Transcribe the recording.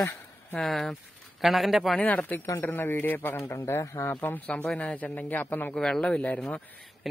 കിണറിന്റെ പണി നടത്തിക്കൊണ്ടിരുന്ന വീഡിയോ പറഞ്ഞിട്ടുണ്ട്. അപ്പം സംഭവം എന്നാന്ന് വെച്ചിട്ടുണ്ടെങ്കിൽ അപ്പം നമുക്ക് വെള്ളമില്ലായിരുന്നു.